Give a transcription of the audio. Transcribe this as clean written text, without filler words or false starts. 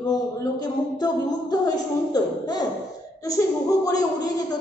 এবং লোকে মুগ্ধ বিমুগ্ধ হয়ে শুনতো। হ্যাঁ, তো সে হু হু করে উড়ে যেত।